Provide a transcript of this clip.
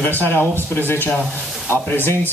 Aniversarea 18-a a prezenței.